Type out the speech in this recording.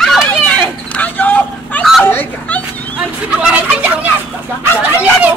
Ayo. Ayo. Auntie,